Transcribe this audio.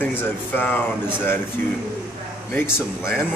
Things I've found is that if you make some landmarks.